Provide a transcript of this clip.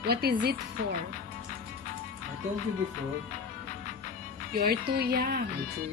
What is it for? I told you before. You're too young. You're too